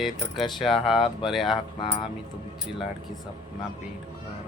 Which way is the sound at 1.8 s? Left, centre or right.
Left.